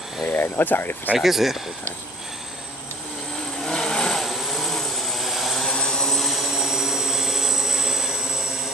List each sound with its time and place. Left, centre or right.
0.3 s speech: left
1.1 s speech: centre
3.6 s vehicle: centre
4.2 s vehicle: centre
5.6 s vehicle: centre
6.0 s vehicle: centre
6.3 s vehicle: centre